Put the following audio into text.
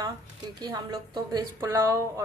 क्योंकि हम लोग तो वेज पुलाव और।